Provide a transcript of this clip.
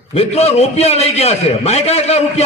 મિત્રો, રૂપિયા લઈ ગયા છે. માયકા એટલા રૂપિયા.